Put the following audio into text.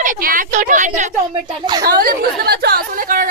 এত ঠান্ডা। তাহলে বুঝতে পারছো আসলে কারা।